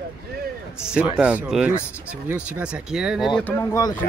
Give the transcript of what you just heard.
Você tá doido. Se o Wilson estivesse aqui, ele ia tomar um gole.